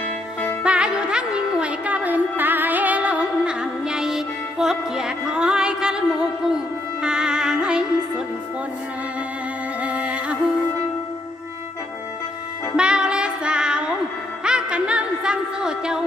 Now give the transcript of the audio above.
ป่าอยู่ทั้งยิงหวยกระบืนตายลงน้ำใหญ่กบเขียดหอยกันหมูกุ้งหางให้สุนคน บ่าวและสาวพากันน้ำสั่งสู้เจ้า